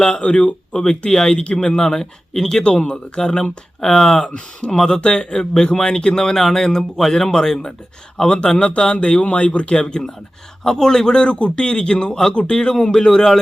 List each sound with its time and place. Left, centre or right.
0.1 s speech: left
0.7 s speech: left
4.6 s speech: left
6.3 s speech: centre
8.4 s speech: left
9.2 s speech: left
9.7 s speech: left